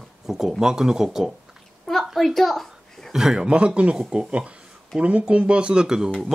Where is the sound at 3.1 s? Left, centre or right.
Centre.